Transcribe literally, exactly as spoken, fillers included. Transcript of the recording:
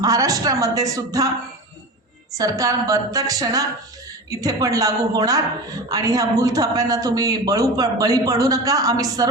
महाराष्ट्रामध्ये सुद्धा सरकार बनता क्षणा इथे पण लागू होणार आणि ह्या भूलथाप्यांना तुम्ही बळू प बळी पडू नका. आम्ही सर्व.